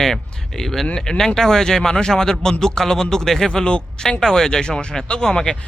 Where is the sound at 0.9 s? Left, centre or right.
Left.